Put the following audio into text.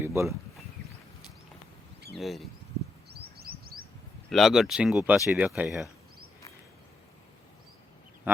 બોલો. જય લાગત સિંગુ પાછી દેખાય છે.